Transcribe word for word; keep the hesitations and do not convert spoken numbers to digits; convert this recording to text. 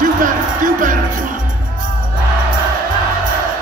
Do better, do better, come on.